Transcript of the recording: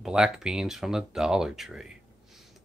Black beans from the Dollar Tree.